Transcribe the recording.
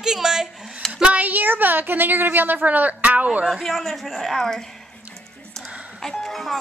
My yearbook, and then you're going to be on there for another hour. I won't be on there for another hour. I promise.